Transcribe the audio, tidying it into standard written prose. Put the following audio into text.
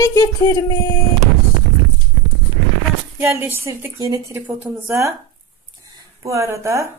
Getirmiş. Yerleştirdik yeni tripodumuza. Bu arada.